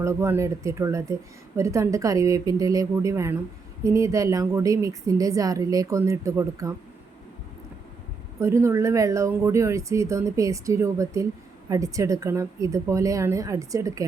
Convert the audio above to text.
മുളകുമാണ് എടുത്തിട്ടുള്ളത്. ഒരു തണ്ട് കറിവേപ്പിന്റെ ഇല കൂടി വേണം. ഇനി ഇതെല്ലാം കൂടി മിക്സിന്റെ ജാറിലേക്കൊന്ന് ഇട്ട് കൊടുക്കാം. ഒരു നുള്ള് വെള്ളവും കൂടി ഒഴിച്ച് ഇതൊന്ന് പേസ്റ്റ് രൂപത്തിൽ അടിച്ചെടുക്കണം. ഇതുപോലെയാണ് അടിച്ചെടുക്കേണ്ടത്.